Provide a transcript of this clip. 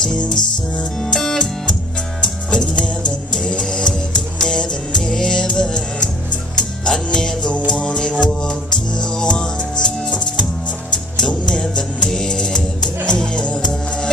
Sun. But never, never, never, never, I never wanted water once. No, never, never, never.